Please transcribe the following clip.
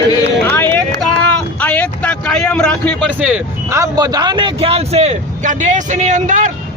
આ એકતા કાયમ રાખવી પડશે. આ બધાને ખ્યાલ છે કે આ દેશની અંદર.